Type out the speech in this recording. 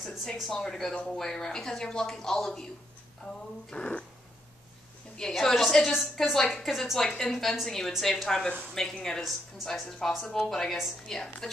It takes longer to go the whole way around. Because you're blocking all of you. Okay. Yeah. So it just cuz it's like in fencing you would save time with making it as concise as possible, but I guess. Yeah, but.